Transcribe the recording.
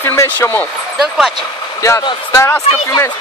Filmez și eu, mă. Dă-ncoace. Ia, stai, las că filmez.